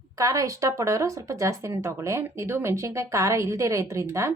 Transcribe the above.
ಖಾರ ಇಷ್ಟಪಡೋರು ಸ್ವಲ್ಪ ಜಾಸ್ತಿನೇ ತೊಗೊಳ್ಳಿ. ಇದು ಮೆಣಸಿನ್ಕಾಯಿ ಖಾರ ಇಲ್ಲದಿರೋ ಇದ್ರಿಂದ.